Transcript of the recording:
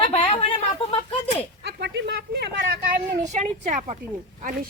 ભાઈ મને માપો માપ કર દે. આ પટ્ટી માપની અમારા કાયમની નિશાની જ છે આ પટ્ટીની. આ.